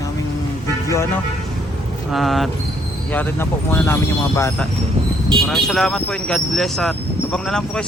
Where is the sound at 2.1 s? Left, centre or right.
Centre.